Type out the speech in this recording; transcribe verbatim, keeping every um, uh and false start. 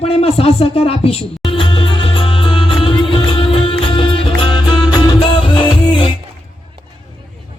પણ એમાં સાથ સહકાર આપીશું.